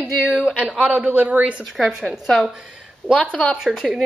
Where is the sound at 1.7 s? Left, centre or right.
Centre.